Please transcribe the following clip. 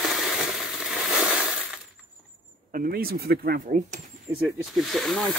And the reason for the gravel is it just gives it a nice